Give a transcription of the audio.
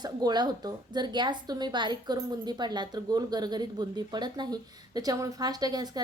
गोळा होतो. जर गॅस तुम्ही बारीक करून बुंदी पडला तर गोल गरगरीत बुंदी पडत नाही, त्याच्यामुळे फास्ट गॅस.